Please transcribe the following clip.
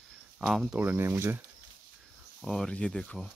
आम तोड़ने हैं मुझे। और ये देखो।